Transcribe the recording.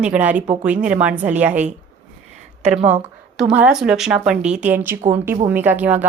निघणारी पोकळी निर्माण झाली आहे. तर मग तुम्हाला सुलक्षणा पंडित यांची कोणती भूमिका किंवा